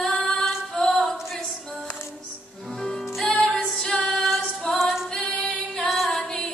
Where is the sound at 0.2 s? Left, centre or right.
Centre.